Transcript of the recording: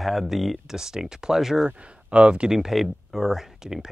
Had the distinct pleasure of getting paid.